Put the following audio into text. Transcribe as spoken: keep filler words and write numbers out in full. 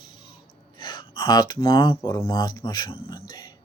আত্মা পরমাত্মা সম্বন্ধে।